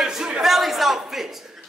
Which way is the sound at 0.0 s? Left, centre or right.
Centre.